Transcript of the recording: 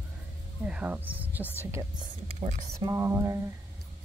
It helps just to get work smaller.